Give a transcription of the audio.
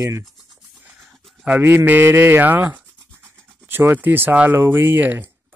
अभी मेरे यहाँ चौथी साल हो गई है।